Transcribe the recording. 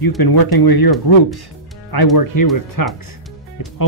You've been working with your groups. I work here with Tucks. It's